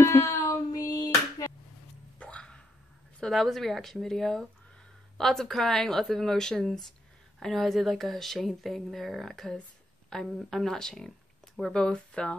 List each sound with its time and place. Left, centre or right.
0.0 s child singing: left
2.1 s hiccup: centre
3.2 s speech: centre